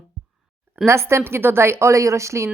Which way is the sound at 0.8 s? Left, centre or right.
Right.